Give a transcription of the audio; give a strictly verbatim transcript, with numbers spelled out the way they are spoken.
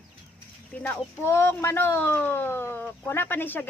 Pinaupong manok. Wala pa ni siya.